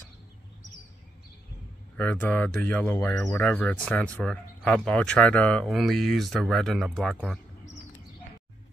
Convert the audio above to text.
Or the yellow wire, whatever it stands for. I'll try to only use the red and the black one.